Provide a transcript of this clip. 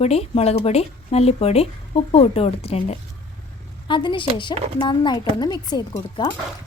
പൊടി, മുളക് പൊടി, മല്ലിപ്പൊടി, ഉപ്പ് ഇട്ട് കൊടുത്തിട്ടുണ്ട്. അതിനുശേഷം നന്നായിട്ടൊന്ന് മിക്സ് ചെയ്ത് കൊടുക്കുക.